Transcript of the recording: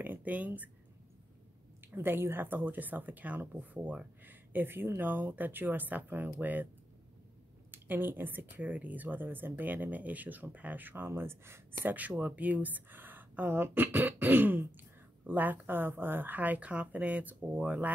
Things that you have to hold yourself accountable for. If you know that you are suffering with any insecurities, whether it's abandonment issues from past traumas, sexual abuse, lack of high confidence, or lack